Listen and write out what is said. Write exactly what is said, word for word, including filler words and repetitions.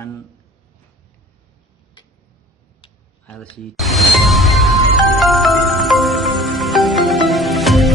L C D.